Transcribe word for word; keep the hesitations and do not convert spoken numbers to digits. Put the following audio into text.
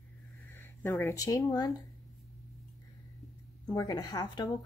Then we're gonna chain one, and we're gonna half double